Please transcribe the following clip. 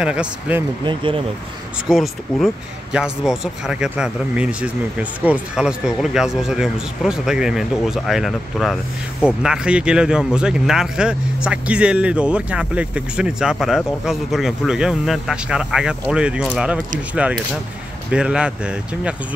Qanaqa сцепление miplen kerak emas. Скорость urib, gazni bosib, harakatlantirib minishingiz mumkin. Скорость холостой qilib gaz bosadigan bo'lsangiz, просто так ремень da o'zi aylanib turadi. Xo'p, narxiga keladigan bo'lsak, narxi 850 dollar, komplektda гусеница apparat, orqasida turgan puliga, undan tashqari agat oladiganlari va ключ larigacha beriladi. Kimga qiziq.